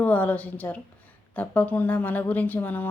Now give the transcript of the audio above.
ఆలోచించరు. తప్పకుండా మన గురించి మనం.